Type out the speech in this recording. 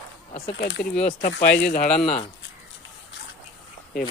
असं काहीतरी व्यवस्था पाहिजे झाडांना. हे.